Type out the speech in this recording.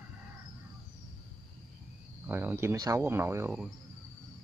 Rồi con chim nó xấu ông nội ơi.